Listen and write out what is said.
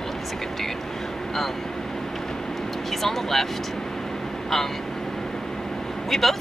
He's a good dude. He's on the left. We both